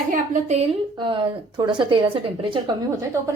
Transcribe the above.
हे आपलं तेल थोडंसं तेलाचं टेम्परेचर कमी होतंय तोपर्यंत.